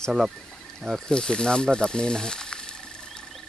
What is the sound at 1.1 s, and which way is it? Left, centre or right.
Speech, left.